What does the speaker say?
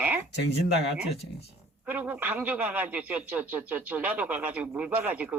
정신 나갔죠, 정신. 그리고 광주 가가지고 전라도 가가지고 물바가지.